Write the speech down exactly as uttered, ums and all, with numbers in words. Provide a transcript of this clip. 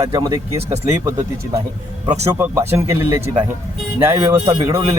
राज्यामध्ये केस कसल्याही पद्धतीची नाही, प्रक्षोभक भाषण केलेल्याची नाही, न्यायव्यवस्था बिघडवलेली.